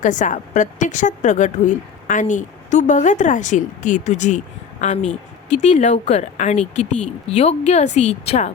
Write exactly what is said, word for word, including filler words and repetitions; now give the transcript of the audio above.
कसा प्रत्यक्षात प्रगट होईल आणि तू बघत राहशील की तुझी आम्ही किती लवकर आणि किती योग्य अशी इच्छा.